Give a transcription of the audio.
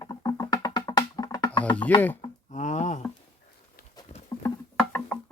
아, 이게 아.